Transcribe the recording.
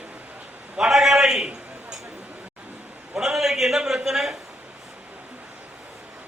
வடகரை. உடல்நிலைக்கு என்ன பிரச்சனை?